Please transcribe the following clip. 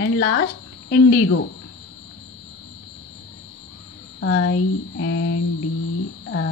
And last, indigo. INDIGO.